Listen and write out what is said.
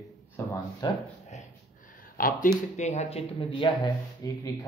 समांतर है। आप देख सकते हैं यहाँ चित्र में दिया है एक रेखा।